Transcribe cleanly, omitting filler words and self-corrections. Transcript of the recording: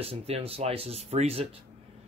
In thin slices, freeze it.